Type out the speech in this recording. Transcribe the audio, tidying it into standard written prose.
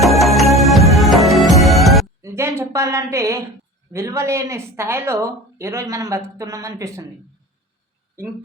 నిజం చెప్పాలంటే విలువలేని స్థాయిలో ఈరోజు మనం బతుకుతున్నాం అనిపిస్తుంది.